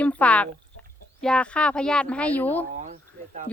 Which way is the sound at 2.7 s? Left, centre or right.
Right.